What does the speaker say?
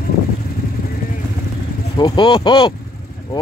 Ho, ho, ho.